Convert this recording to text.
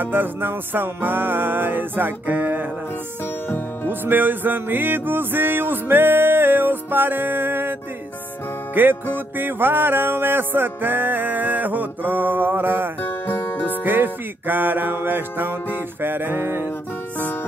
Não são mais aquelas. Os meus amigos e os meus parentes que cultivaram essa terra outrora, os que ficaram estão diferentes.